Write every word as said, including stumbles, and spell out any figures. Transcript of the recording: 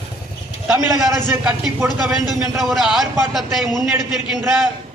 தமிழக அரசு கட்டி கொடுக்க வேண்டும் என்ற ஒரு ஆர்ப்பாட்டத்தை முன்னெடுத்திருக்கின்ற.